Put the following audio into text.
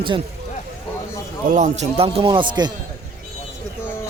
আনছেন? কলা আনছেন। দাম কেমন আজকে?